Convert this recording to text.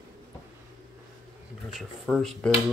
You got your first bedroom.